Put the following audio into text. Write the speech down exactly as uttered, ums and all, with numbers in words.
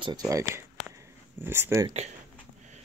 It's like this thick.